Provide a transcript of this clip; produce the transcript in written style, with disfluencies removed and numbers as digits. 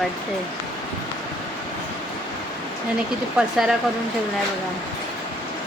वाटते. याने किती पसारा करून ठेवलाय बघा.